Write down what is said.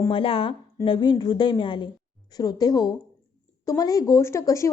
मला नवीन हृदय मिळाले. श्रोते हो, तुम्हाला ही गोष्ट कशी